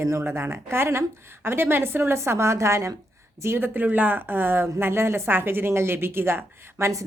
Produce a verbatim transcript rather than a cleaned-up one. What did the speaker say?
എന്നുള്ളതാണ്. കാരണം അവന്റെ മനസ്സിലുള്ള സമാധാനം, ജീവിതത്തിലുള്ള നല്ല നല്ല സാഹചര്യങ്ങൾ ലഭിക്കുക, മനസ്സിന്.